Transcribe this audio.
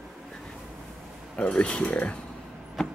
Over here.